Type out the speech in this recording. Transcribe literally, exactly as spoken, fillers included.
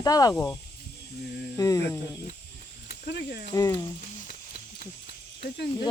따라고. 예. 응. 그러게요. 응. 대충.